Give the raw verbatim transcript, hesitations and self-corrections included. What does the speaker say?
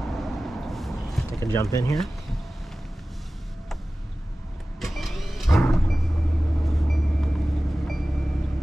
Take a jump in here.